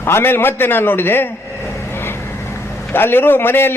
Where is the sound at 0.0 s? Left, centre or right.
Left.